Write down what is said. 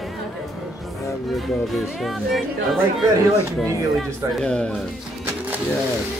Everybody's I like that he like immediately just like Yes. Yes.